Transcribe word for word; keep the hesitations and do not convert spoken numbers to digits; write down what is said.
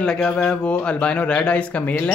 लगा हुआ है वो albino red eyes का मेल है।